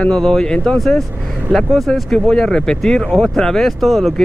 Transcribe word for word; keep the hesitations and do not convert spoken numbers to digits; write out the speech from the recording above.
No doy. Entonces, la cosa es que voy a repetir otra vez todo lo que